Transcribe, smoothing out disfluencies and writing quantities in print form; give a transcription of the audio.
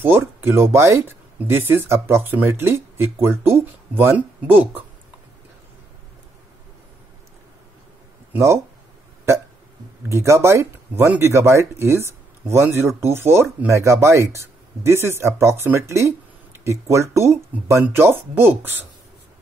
4 kilobytes. This is approximately equal to one book. Now gigabyte, 1 gigabyte is 1024 megabytes. This is approximately equal to bunch of books.